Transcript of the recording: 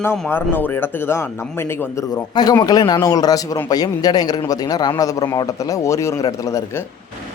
மாறின ஒரு இடத்துக்கு தான் நம்ம இன்றைக்கி வந்திருக்கிறோம். வணக்கம் மக்களே, நான் உங்கள் ராசிபுரம் பையன். இந்த இடம் எங்கே இருக்குன்னு பார்த்தீங்கன்னா ராமநாதபுரம் மாவட்டத்தில் ஓரியூருங்கிற இடத்துல தான் இருக்குது.